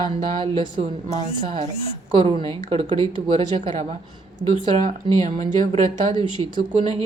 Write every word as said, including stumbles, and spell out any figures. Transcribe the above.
कांदा, लसूण, मांसाहार करू नये, कडकडीत वर्ज्य करावा. दुसरा नियम म्हणजे व्रता दिवशी चुकूनही.